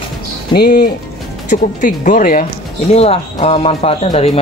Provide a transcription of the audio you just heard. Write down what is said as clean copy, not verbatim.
Ini cukup vigor ya. Inilah manfaatnya dari.